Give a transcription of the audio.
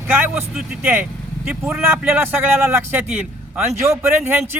काय वस्तुस्थिती आहे ती पूर्ण आपल्याला सगळ्याला लक्षात येईल. आणि जोपर्यंत ह्यांची